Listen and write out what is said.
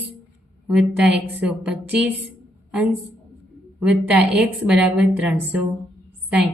વત્તા 125 અંશ વત્તા એક્સ બરાબર 360.